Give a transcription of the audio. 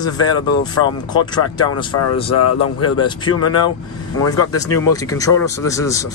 Is available from Quadtrac down as far as long wheelbase Puma now. And we've got this new multi-controller, so this is